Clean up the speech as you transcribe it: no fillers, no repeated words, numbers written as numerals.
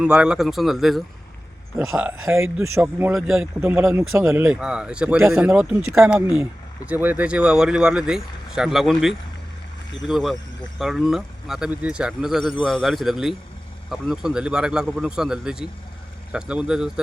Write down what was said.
12 लाख नुकसान झालं त्याचं. तर ह्या विद्युत शॉकमुळे ज्या कुटुंबाला नुकसान झालेलं आहे, तर हा, याच्या पहिले त्या संदर्भात तुमची काय मागणी आहे? याच्या पहिले त्याचे वडील वारले ते शाट लागून बी ते बी कारण आता बी ते शाटणंच गाडी शिलकली, आपलं नुकसान झाली, 12 एक लाख रुपये नुकसान झालं त्याची. शासनाकडून.